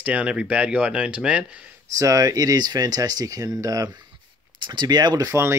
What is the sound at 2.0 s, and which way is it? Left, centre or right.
Speech, right.